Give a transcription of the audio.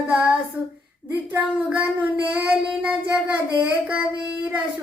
Dasu దిట్టముగను నేలిన జగదేక వీర.